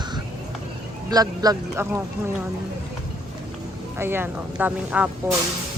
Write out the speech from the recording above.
Vlog-vlog ako ngayon. Ayan, oh, daming apple.